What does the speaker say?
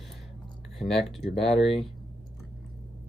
Connect your battery.